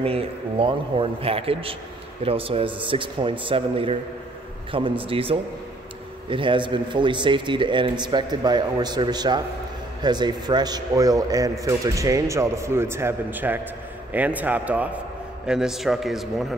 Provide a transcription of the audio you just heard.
Longhorn package. It also has a 6.7 liter Cummins diesel. It has been fully safetied and inspected by our service shop. Has a fresh oil and filter change. All the fluids have been checked and topped off. And this truck is 100.